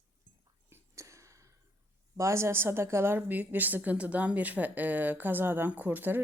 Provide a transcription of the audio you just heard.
Bazen sadakalar büyük bir sıkıntıdan, bir kazadan kurtarır.